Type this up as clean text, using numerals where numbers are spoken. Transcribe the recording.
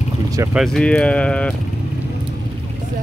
کلچه پزیه.